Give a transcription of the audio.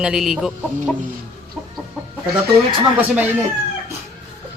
Naliligo. Kada 2 weeks, ma'am, kasi mainit.